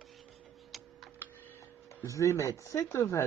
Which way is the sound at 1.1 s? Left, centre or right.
Left.